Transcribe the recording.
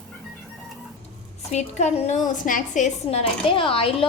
Sweet corn snacks చేస్తున్నారైతే ఆయిల్లో.